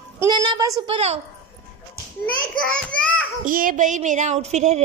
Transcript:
नन्ना बस ऊपर आओ। नहीं कर रहा। ये भाई मेरा आउटफिट है।